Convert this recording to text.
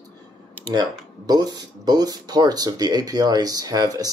Now, both parts of the APIs have a